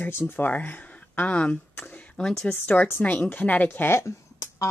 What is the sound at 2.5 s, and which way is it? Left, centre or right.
Speech, left.